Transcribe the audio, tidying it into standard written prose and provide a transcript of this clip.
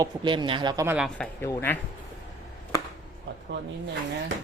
บทุกเล่มนะเราก็มาลองใส่ดูนะ ขอโทษนิดนึงนะ